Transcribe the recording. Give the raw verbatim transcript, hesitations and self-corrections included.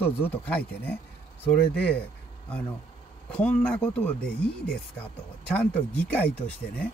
をずっと書いてね、それであのこんなことでいいですかと、ちゃんと議会としてね。